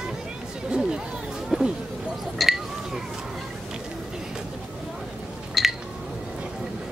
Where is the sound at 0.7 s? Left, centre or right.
Centre.